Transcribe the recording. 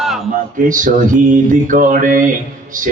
আমাকে শহীদ করে।